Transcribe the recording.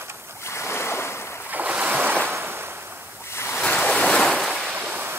(no speech)